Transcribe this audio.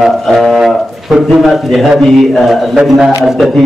وقدمت لهذه اللجنة الكثير.